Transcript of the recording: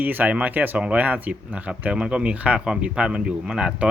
ใส่มาแค่ 250 นะครับ แต่มันก็มีค่าความผิดพลาดมันอยู่ มันอาจตอน